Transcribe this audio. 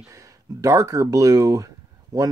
darker blue 1.